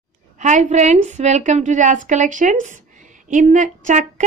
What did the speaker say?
Hi friends, welcome to Raj Collections. ഇന്ന് ചക്ക